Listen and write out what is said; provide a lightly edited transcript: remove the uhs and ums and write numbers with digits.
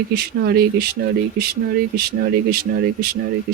Krishna Hare Krishna Hare Krishna Hare Krishna Hare Krishna Hare Krishna Hare.